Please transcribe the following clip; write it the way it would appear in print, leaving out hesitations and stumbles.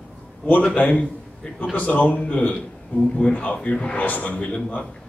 Over the time, it took us around 2.5 years to cross 1 million mark.